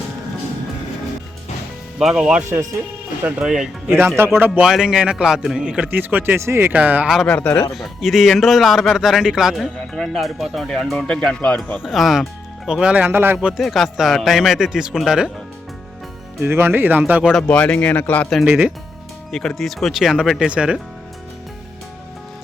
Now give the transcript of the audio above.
బాగా వాష్ చేసి ఇంత డ్రై. ఇదంతా కూడా బాయిలింగ్ అయిన క్లాత్ని ఇక్కడ తీసుకొచ్చేసి ఇక ఆరబెడతారు. ఆరబెడతారు. ఇది ఎన్ని రోజులు ఆరబెడతారండి ఈ క్లాత్ని? వెంట వెంటనే ఆరిపోతా ఉంటే, ఎండ ఉంటే గంటలో ఆరిపోతాం. ఒకవేళ ఎండ లేకపోతే కాస్త టైం అయితే తీసుకుంటారు. ఇదిగోండి, ఇదంతా కూడా బాయిలింగ్ అయిన క్లాత్ అండి. ఇది ఇక్కడ తీసుకొచ్చి ఎండబెట్టేశారు.